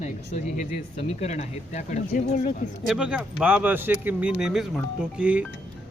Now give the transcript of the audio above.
नाही, कसं हे जे समीकरण आहे त्याकडे हे बघा, बाब अशी की मी नेहमीच म्हणतो की